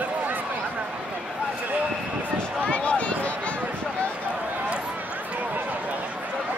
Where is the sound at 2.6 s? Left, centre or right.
Left.